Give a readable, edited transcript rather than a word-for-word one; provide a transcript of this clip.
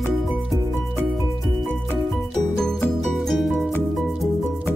(no speech)